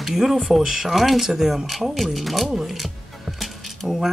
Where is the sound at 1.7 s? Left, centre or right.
Centre.